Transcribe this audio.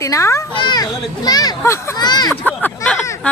తినా?